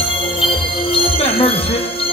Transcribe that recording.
Some of that murder shit.